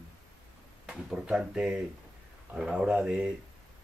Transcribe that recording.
Importante a la hora de